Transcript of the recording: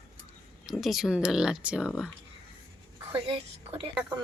কি সুন্দর লাগছে বাবা। খোলে কি করে?